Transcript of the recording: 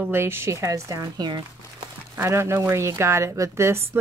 Lace she has down here. I don't know where you got it, but this